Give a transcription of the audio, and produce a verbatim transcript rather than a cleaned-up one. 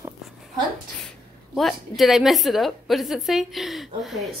Hunt? What? Did I mess it up? What does it say? Okay.